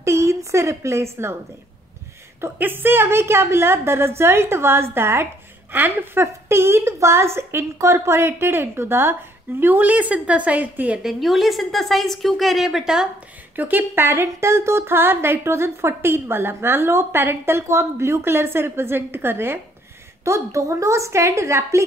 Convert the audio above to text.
से रिप्लेस ना हो जाए। तो इससे हमें क्या मिला, the result was that N15 was incorporated into the newly synthesized DNA। Newly synthesize क्यों कह रहे हैं बेटा? क्योंकि पेरेंटल तो था नाइट्रोजन 14 वाला, मान लो पेरेंटल को हम ब्लू कलर से रिप्रेजेंट कर रहे हैं, तो दोनों स्ट्रैंड।